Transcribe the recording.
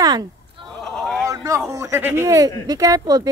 Yan. Oh, no way! Yeah, be careful.